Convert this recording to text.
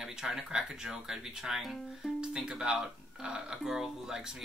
I'd be trying to crack a joke. I'd be trying to think about a girl who likes me.